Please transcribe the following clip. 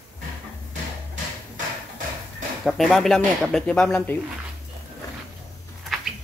Cặp này 35 nha, cặp đực thì 35 triệu.